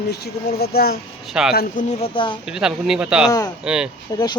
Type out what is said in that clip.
মিষ্টি কুমড় পাতা, শাক। থানকুনি পাতা। এটা থানকুনি পাতা। হ্যাঁ। হ্যাঁ। এটা।